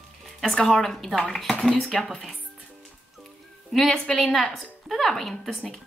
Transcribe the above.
Jag ska ha dem idag, för nu ska jag på fest. Nu när jag spelar in det här, alltså, det där var inte snyggt.